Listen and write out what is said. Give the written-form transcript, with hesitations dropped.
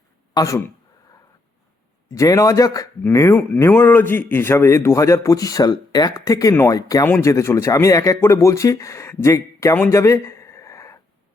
আসুন জেনে নেওয়া যাক নিউমেরোলজি হিসাবে 2025 সাল 1 থেকে 9 কেমন যেতে চলেছে। আমি এক এক করে বলছি যে কেমন যাবে।